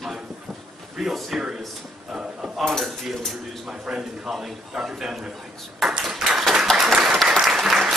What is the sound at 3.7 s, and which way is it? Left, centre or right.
A man's voice, centre.